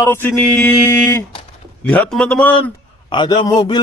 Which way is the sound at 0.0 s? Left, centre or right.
Centre.